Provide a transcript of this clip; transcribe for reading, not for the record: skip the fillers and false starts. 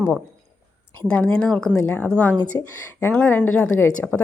സംഭവം എന്താണെന്ന് ഞാൻ ഓർക്കുന്നില്ല. അത് വാങ്ങിച്ച് ഞങ്ങൾ രണ്ടുപേരും അത് കഴിച്ചു. അപ്പോൾ.